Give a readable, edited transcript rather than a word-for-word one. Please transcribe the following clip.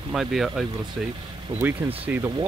might be able to see, but we can see the water.